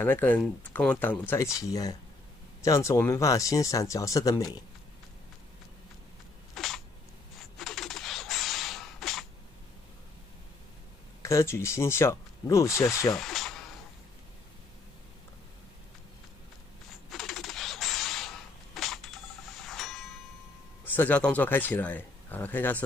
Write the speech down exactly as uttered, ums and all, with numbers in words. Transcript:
那个人跟我挡在一起耶，这样子我没办法欣赏角色的美。科举新秀陆秀秀，社交动作开起来，好了，看一下。